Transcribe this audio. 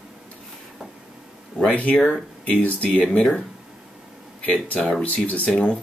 Right here is the emitter. It receives a signal.